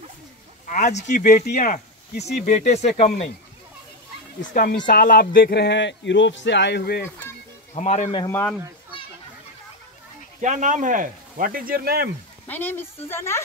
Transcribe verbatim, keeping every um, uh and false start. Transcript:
आज की बेटियां किसी बेटे से कम नहीं, इसका मिसाल आप देख रहे हैं यूरोप से आए हुए हमारे मेहमान। क्या नाम है? What is your name? My name is Susanna.